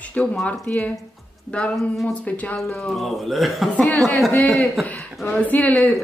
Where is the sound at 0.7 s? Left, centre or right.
Left.